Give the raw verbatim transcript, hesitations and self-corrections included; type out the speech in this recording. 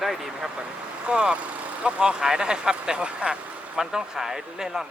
ได้ดีไหมครับตอนนี้ ก็ก็พอขายได้ครับ แต่ว่ามันต้องขายเล่ร่อน